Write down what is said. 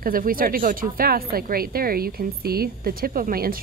Because if we start to go too fast, like right there, you can see the tip of my instrument.